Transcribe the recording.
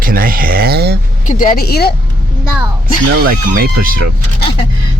Can I have? Can Daddy eat it? No. Smell like maple syrup.